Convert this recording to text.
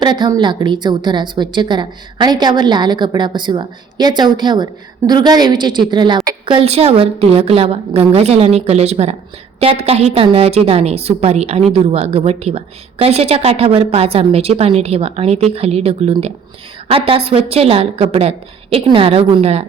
प्रथम लाकडी चौथरा स्वच्छ करा आणि त्यावर लाल कपडा पसरवा. या चौथ्यावर दुर्गादेवीचे चित्र लावा. कलशावर टिळक लावा. गंगाजलाने कलश भरा. त्यात काही तांदळाचे दाणे, सुपारी आणि दुर्वा गवत ठेवा. कलशाच्या काठावर 5 आंब्याची पाने ठेवा आणि ते खाली ढकलून द्या. आता स्वच्छ लाल कपड्यात एक नारळ गुंडाळा.